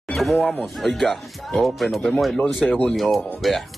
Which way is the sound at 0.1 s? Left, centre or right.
Centre.